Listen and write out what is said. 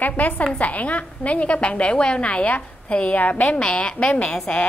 Các bé sinh sản á, nếu như các bạn để queo này á thì bé mẹ sẽ.